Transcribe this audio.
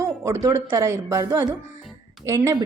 ಒಡೆದೊಡೆದ ಥರ ಇರಬಾರ್ದು, ಅದು ಎಣ್ಣೆ.